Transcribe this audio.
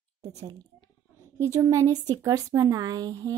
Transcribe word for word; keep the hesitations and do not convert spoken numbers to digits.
तो चलिए, ये जो मैंने स्टिकर्स बनाए हैं।